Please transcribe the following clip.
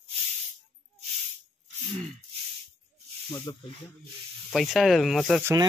मतलब पैसा? पैसा मतलब सुने।